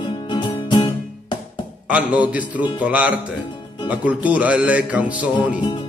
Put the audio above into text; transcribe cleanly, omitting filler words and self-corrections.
Hanno distrutto l'arte, la cultura e le canzoni.